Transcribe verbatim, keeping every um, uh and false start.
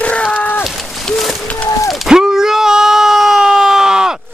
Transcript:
Hurra!